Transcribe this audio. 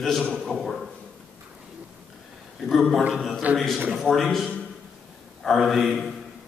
Invisible cohort. The group born in the 30s and the 40s are the